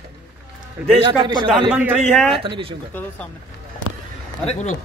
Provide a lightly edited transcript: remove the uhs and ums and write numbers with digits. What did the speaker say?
देश का प्रधानमंत्री है।